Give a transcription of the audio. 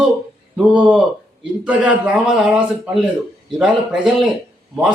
నువ్వు ఇంతగా డ్రామాలు ఆడాల్సిన పని లేదు. ఈవేళ ప్రజల్ని మోసం.